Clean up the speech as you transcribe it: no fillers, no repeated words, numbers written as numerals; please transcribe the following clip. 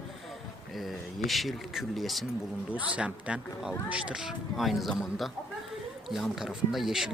Yeşil Külliyesi'nin bulunduğu semtten almıştır. Aynı zamanda yan tarafında Yeşil